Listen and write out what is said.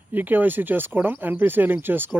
EKYC చేసుకోవడం, NPCI link చేసుకోవడం.